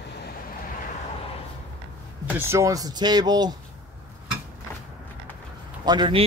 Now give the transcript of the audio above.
Just showing us the table. Underneath.